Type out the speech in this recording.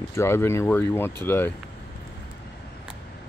Drive anywhere you want today.